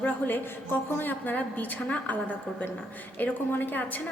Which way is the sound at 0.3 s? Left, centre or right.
Left.